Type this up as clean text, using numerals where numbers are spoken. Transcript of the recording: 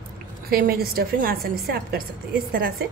खीमे की स्टफिंग आसानी से आप कर सकते हैं। इस तरह से।